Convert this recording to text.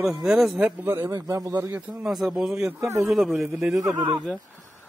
Neresi hep bunlar emek, ben bunları getirdim. Mesela Bozo getirdim, Bozo da böyleydi, Leyla da böyleydi.